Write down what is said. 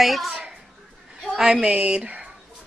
I made.